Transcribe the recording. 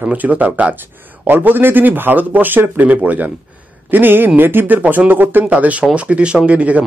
ছিল তার কাজ। অল্পদিনেই তিনি ভারতবর্ষের প্রেমে পড়ে যান। তিনি নেটিভদের পছন্দ করতেন, তাদের সংস্কৃতির সঙ্গে নিজেকে।